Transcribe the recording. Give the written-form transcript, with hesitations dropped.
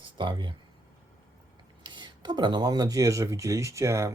Stawie. Dobra, no mam nadzieję, że widzieliście.